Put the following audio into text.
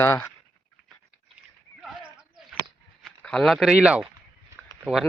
खालना तर येईल आहो. वरना.